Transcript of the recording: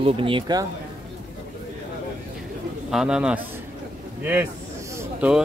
Клубника. Ананас. Есть. 100.